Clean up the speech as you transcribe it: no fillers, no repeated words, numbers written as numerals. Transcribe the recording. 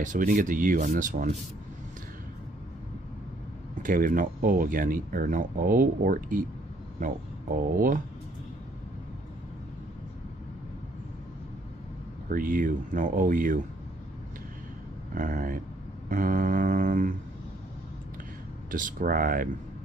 So we didn't get the U on this one. Okay, we have no O again, or no O or E. No O or U. No O U. All right. Describe.